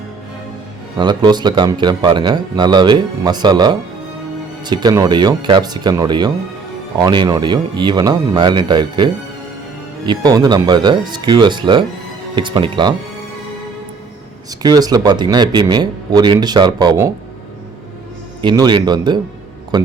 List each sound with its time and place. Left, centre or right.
0.9 s a man's voice: centre
10.1 s a man's voice: centre
14.6 s a man's voice: centre
18.4 s a man's voice: centre